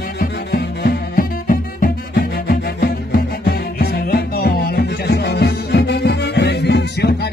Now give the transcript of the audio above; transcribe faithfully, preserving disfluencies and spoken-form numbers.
Y saludando a los muchachos de la institución.